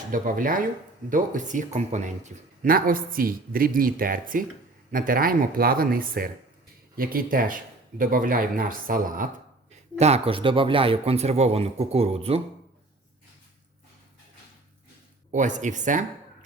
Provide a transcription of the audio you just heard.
Добавляю до усіх компонентів. На ось цій дрібній терці натираємо плавлений сир, який теж додаю в наш салат. Також додаю консервовану кукурудзу. Ось і все.